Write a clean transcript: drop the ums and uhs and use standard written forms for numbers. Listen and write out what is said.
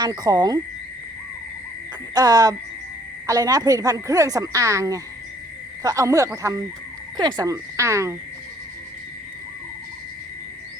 านของ อะไรนะผลิตภัณฑ์เครื่องสำอางไง เขาเอาเมือกมาทำเครื่องสำอาง